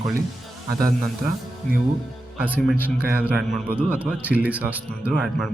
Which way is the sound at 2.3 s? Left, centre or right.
Centre.